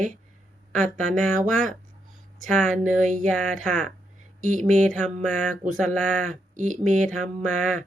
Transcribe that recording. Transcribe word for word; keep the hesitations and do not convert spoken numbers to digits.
อัตตนาวะ ชาเนยยาถะ อิเมธัมมากุสลา อิเมธัมมา